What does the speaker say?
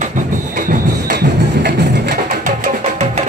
(no speech)